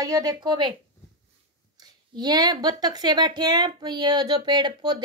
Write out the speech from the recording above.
ये देखो बे, ये बत्तख से बैठे हैं, ये जो पेड़ पौधे।